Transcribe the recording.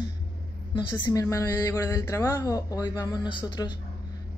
No sé si mi hermano ya llegó del trabajo. Hoy vamos nosotros.